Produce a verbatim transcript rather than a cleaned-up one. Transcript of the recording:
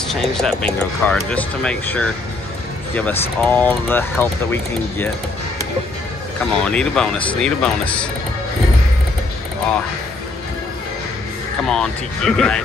Change that bingo card just to make sure. Give us all the help that we can get. Come on, need a bonus, need a bonus. Oh, come on, Tiki guy.